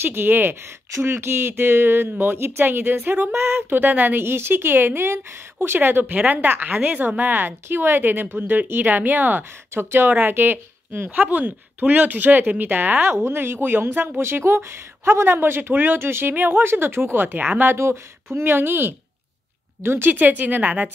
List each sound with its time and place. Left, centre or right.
0.0 s speech: right
4.2 s speech: right
5.8 s speech: right
6.1 s speech: right
7.6 s speech: right
9.4 s speech: right
11.1 s speech: right
13.1 s speech: right
15.7 s speech: right
18.3 s speech: right
20.1 s speech: right